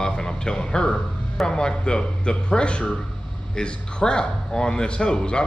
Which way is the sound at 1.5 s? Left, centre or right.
Left.